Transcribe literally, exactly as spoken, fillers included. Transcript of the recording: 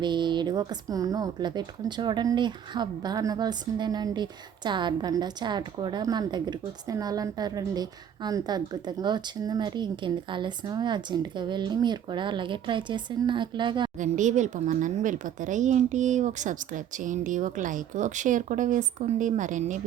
వేడిగా ఒక స్పూన్ నోట్లో పెట్టుకుని చూడండి, అబ్బా అనవలసిందేనండి. చాట్ బండ చాట్ కూడా మన దగ్గరికి వచ్చి తినాలంటారండి, అంత అద్భుతంగా వచ్చింది. మరి ఇంకెందుకు ఆలస్యం, అర్జెంటుగా వెళ్ళి మీరు కూడా అలాగే ట్రై చేసింది నాకులాగా. అండి వెళ్ళిపోమన్నాను, వెళ్ళిపోతారా ఏంటి? ఒక సబ్స్క్రైబ్ చేయండి, ఒక లైక్, ఒక షేర్ కూడా వేసుకోండి. మరిన్ని.